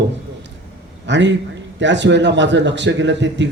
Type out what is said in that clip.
आणि त्याच वेळेला माझं लक्ष गेलं ते.